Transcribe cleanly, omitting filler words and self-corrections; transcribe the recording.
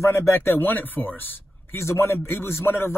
Running back that won it for us. He was one of the